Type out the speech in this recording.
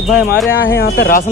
भाई हमारे यहाँ है, यहाँ पे राशन।